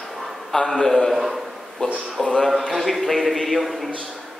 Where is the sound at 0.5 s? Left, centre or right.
Centre.